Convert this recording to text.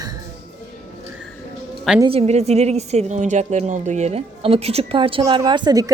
Anneciğim, biraz ileri gitseydin oyuncakların olduğu yere. Ama küçük parçalar varsa dikkat.